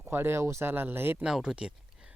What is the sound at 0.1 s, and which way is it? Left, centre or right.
Speech, right.